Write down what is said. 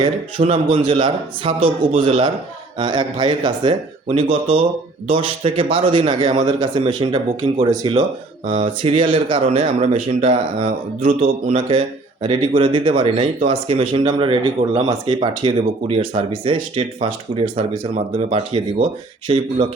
সুনামগঞ্জ জেলার ছাতক উপজেলার এক ভাইয়ের কাছে। উনি গত 10 থেকে 12 দিন আগে আমাদের কাছে মেশিনটা বুকিং করেছিল। সিরিয়ালের কারণে আমরা মেশিনটা দ্রুত ওনাকে রেডি করে দিতে পারি নাই। তো আজকে মেশিনটা আমরা রেডি করলাম, আজকেই পাঠিয়ে দেবো কুরিয়ার সার্ভিসে, stayed fast courier সার্ভিসের মাধ্যমে পাঠিয়ে দিব। সেই উপলক্ষে।